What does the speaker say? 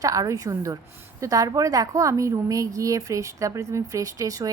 আরোই সুন্দর। তো তারপরে দেখো আমি রুমে গিয়ে ফ্রেশ, তারপরে তুমি ফ্রেশ ট্রেশ হয়ে।